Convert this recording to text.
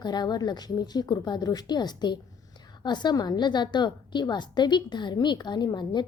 घरावर लक्ष्मीची कृपादृष्टी असते. असं मानलं जातं की वास्तविक धार्मिक आणि मान्यता.